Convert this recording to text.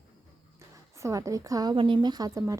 สวัสดีค่ะ วันนี้แม่ค้าจะมา